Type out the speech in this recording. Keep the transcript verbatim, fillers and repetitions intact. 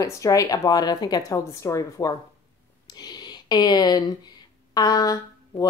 Went straight, I bought it. I think I told the story before. And I